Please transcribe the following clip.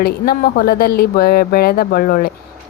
ನಮ್ಮ ಹೊಲದಲ್ಲಿ ಬೆಳೆದ ಬೆಳ್ಳುಳ್ಳಿ.